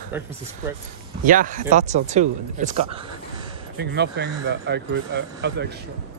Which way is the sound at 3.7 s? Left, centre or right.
Right.